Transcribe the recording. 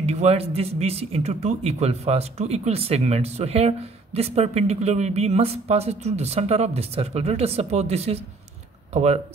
Divides this BC into two equal parts, two equal segments. So here this perpendicular will be must pass through the center of this circle. Let us suppose this is our